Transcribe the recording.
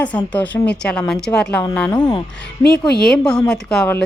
సంతోషం, మీరు చాలా మంచివారిలా ఉన్నాను, మీకు ఏం బహుమతి కావాలో.